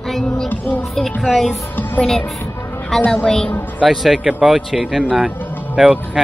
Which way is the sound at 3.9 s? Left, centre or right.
Centre.